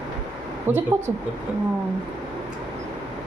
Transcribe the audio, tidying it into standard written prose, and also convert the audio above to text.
Project করছো? করতে পারছি। হ্যাঁ।